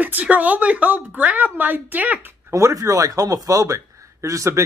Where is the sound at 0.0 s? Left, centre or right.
Centre.